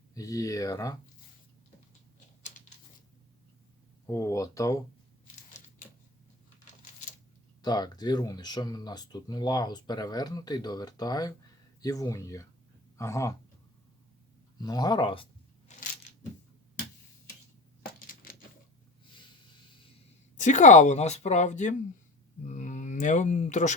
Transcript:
Єра. Отав. Так, дві руни. Що у нас тут? Ну, Лагус перевернутий, довертаю. І Вуньо. Ага. Ну, гаразд. Цікаво, насправді. Не, трошки.